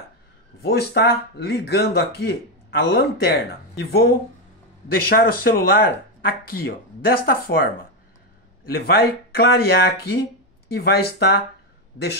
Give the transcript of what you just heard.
Vou estar ligando aqui a lanterna e vou deixar o celular aqui, ó, desta forma. Ele vai clarear aqui e vai estar deixando.